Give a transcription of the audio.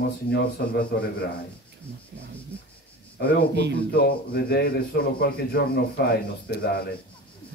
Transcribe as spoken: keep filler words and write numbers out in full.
Monsignor Salvatore Brai. Avevo potuto vedere solo qualche giorno fa in ospedale.